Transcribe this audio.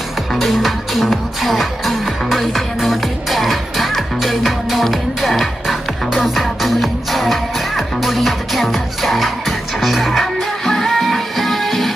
이못 못해. 왜 이제 너만 think that. They want no that. Don't stop 흔들린 채. 무리해도 can't touch that. I'm the highlight.